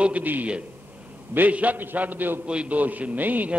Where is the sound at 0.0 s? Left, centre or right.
Right.